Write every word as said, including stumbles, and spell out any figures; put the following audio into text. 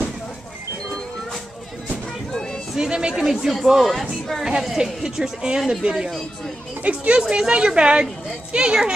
See, they're making me do both. I have to take pictures and the video. Excuse me, is that your bag? Get your hand.